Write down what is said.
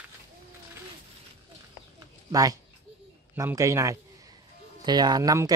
Đây, 5 cây này. Thì 5 cây.